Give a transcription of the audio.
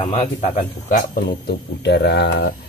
Pertama kita akan buka penutup udara.